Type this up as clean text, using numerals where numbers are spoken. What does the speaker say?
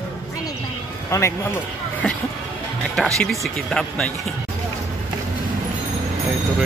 অনেক ভালো। অনেক ভালো। একটা হাসি দিছে কি দাঁত নাই। এই তো।